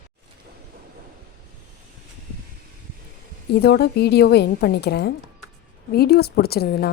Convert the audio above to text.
இதோட வீடியோவை எண்ட் பண்ணிக்கிறேன். வீடியோஸ் பிடிச்சிருந்ததுன்னா